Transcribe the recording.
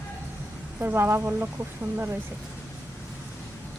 তোর বাবা বললো খুব সুন্দর হয়েছে।